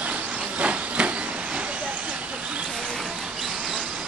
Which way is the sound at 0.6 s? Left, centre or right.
Right.